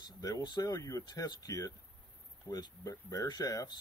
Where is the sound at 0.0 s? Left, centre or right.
Left.